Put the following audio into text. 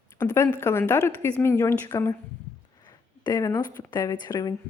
Адвент-календар такий з міньйончиками. 99 гривень.